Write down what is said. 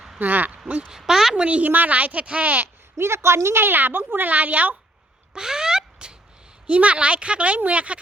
มึง ป๊าด มื้อนี้หิมะหลายแท้ๆ มีแต่ก้อนใหญ่ๆ ล่ะ เบิ่งพุ้นน่ะล่ะ เดี๋ยว ป๊าด หิมะหลายคักเลย เมื่อยคั